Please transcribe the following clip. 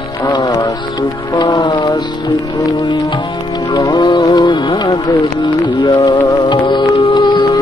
आस पास कोई गाँव न दरिया।